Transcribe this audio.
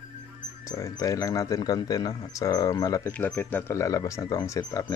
So hintayin lang natin konti, no. So malapit-lapit na to, lalabas na to ang setup.